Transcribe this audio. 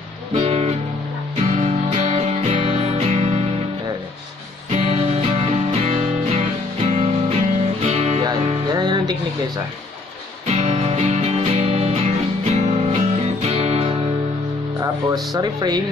Ayan. Yan. Yan yung technique guys ah. Tapos sa refrain,